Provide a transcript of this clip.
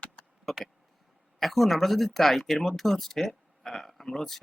ওকে, এখন আমরা যদি চাই এর মধ্যে হচ্ছে আমরা হচ্ছে।